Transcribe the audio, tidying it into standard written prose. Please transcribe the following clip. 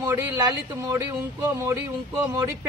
మోడీ, లలిత్ మోడీ, ఇంకో మోడీ, ఇంకో మోడీ.